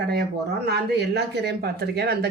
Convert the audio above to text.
கடைய போகிறோம். நான் வந்து எல்லா கீரையும் பார்த்துருக்கேன். அந்த